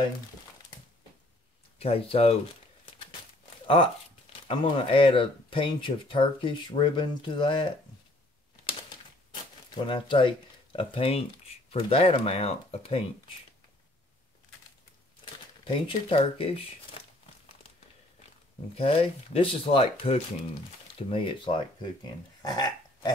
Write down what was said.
Okay, so I'm going to add a pinch of Turkish ribbon to that. When I say a pinch, for that amount, a pinch. Pinch of Turkish. Okay, this is like cooking. To me, it's like cooking.